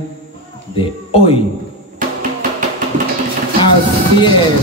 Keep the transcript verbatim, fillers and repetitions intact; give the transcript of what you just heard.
De hoy. Así es.